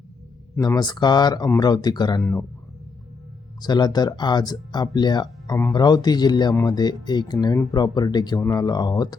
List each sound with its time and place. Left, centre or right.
0.5 s speech: centre
3.6 s speech: centre